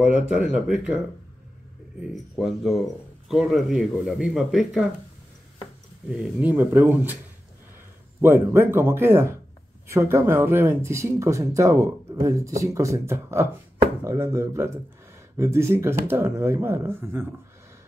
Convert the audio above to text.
Abaratar en la pesca, cuando corre riesgo la misma pesca, ni me pregunte. Bueno, ¿ven cómo queda? Yo acá me ahorré 25 centavos, 25 centavos, hablando de plata, 25 centavos, no hay más, ¿no? No.